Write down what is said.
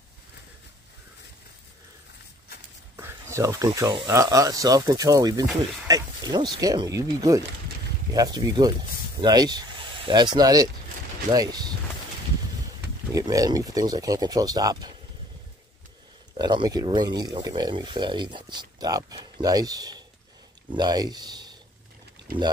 Self-control. Self-control. We've been through this. Hey, you don't scare me. You be good. You have to be good. Nice. That's not it. Nice. You get mad at me for things I can't control. Stop. I don't make it rain either. Don't get mad at me for that either. Stop. Nice. Nice. Nice.